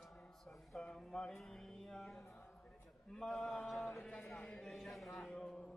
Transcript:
Santa María, Madre de Dios.